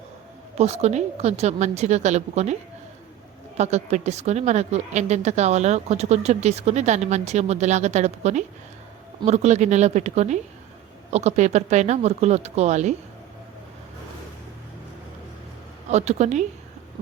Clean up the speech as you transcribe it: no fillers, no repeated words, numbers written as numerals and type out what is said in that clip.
పోసుకొని కొంచెం మంచిగా కలుపుకొని పక్కకు పెట్టేసుకొని మనకు ఎంతెంత కావాలో కొంచెం కొంచెం తీసుకొని దాన్ని మంచిగా ముద్దలాగా తడుపుకొని మురుకుల గిన్నెలో పెట్టుకొని ఒక పేపర్ పైన మురుకులు ఒత్తుకోవాలి. ఒత్తుకొని.